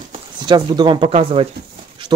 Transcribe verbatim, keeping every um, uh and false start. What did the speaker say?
Сейчас буду вам показывать, что